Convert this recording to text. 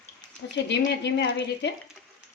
પછી ધીમે ધીમે આવી રીતે.